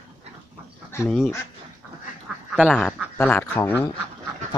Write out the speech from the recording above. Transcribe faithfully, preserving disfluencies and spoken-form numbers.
นี้ ตลาดตลาดของ